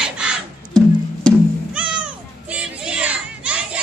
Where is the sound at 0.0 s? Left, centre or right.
Centre.